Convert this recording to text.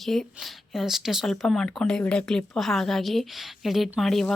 ಅಷ್ಟೇ ಸ್ವಲ್ಪ ಮಾಡಿಕೊಂಡೆ ವಿಡಿಯೋ ಕ್ಲಿಪ್ಪು. ಹಾಗಾಗಿ ಎಡಿಟ್ ಮಾಡಿ ಇವಾಗ.